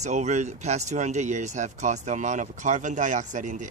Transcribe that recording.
Over the past 200 years have caused the amount of carbon dioxide in the